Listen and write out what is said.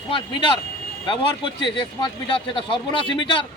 Smart meter ব্যবহার করছে, যে স্মার্ট মিটার সেটা সর্বনাশী মিটার।